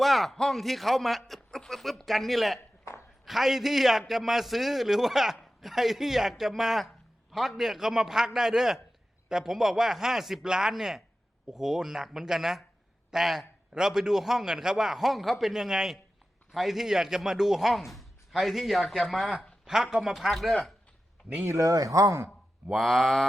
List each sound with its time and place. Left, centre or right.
0.0 s a man's voice: centre
21.5 s speech: right
22.7 s a man's voice: centre